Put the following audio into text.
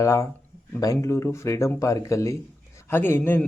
Bengaluru freedom ಪಾರ್ಕಲ್ಲಿ. ಹಾಗೆ ಇನ್ನೇನು.